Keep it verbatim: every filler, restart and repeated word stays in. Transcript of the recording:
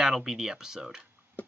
That'll be the episode.